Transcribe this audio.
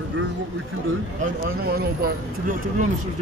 Doing what we can do. I know, but to be honest with you.